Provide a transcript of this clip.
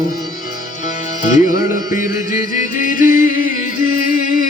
વિહળ પીર જી જી જી જી જી.